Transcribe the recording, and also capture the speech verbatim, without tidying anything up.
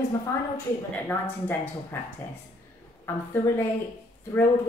Was my final treatment at Knighton Dental Practice. I'm thoroughly thrilled.